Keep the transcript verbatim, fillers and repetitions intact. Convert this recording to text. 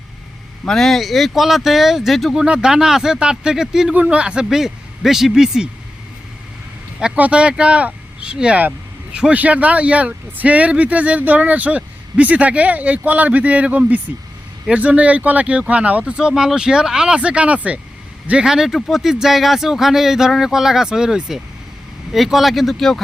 মানে এই কলাতে যেটুকু না দানা আছে তার থেকে তিন গুণ আছে বে- বেশি বিচি। এক কথায় একটা ইয়া সর্ষের দা ইয়ার সের ভিতরে যে ধরনের স- বিচি থাকে, এই কলার ভিতরে এরকম বিচি। এর জন্য এই কলা কেউ খায় না। অথচ মালয়েশিয়ার আনাচে কানাচে যেখানে একটু পতিত জায়গা আছে ওখানে এই ধরনের কলা গাছ হয়ে রয়েছে। এই কলা কিন্তু কেউ।